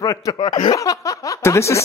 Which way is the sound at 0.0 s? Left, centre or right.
Left.